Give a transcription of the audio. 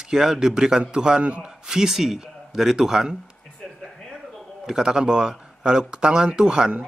Yehezkiel diberikan Tuhan visi dari Tuhan. Dikatakan bahwa lalu tangan Tuhan